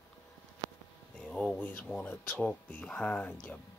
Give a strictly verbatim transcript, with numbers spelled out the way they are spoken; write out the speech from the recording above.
They always wanna talk behind your